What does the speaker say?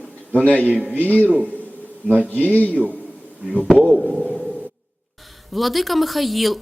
До неї віру, надію, любов. Владика Михаїл.